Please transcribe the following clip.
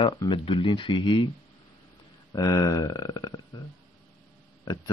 مد اللين فيه.